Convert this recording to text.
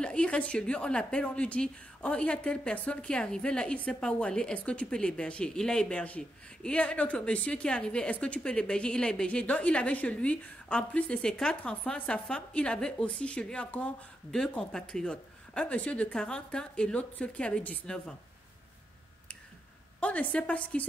Il reste chez lui, on l'appelle, on lui dit, oh, il y a telle personne qui est arrivée là, il ne sait pas où aller, est-ce que tu peux l'héberger? Il a hébergé. Il y a un autre monsieur qui est arrivé, est-ce que tu peux l'héberger? Il a hébergé. Donc, il avait chez lui, en plus de ses quatre enfants, sa femme, il avait aussi chez lui encore deux compatriotes. Un monsieur de 40 ans et l'autre seul qui avait 19 ans. On ne sait pas ce qui se